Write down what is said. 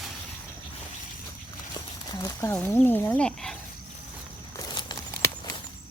เสาเก่าไม่มีแล้วแหละ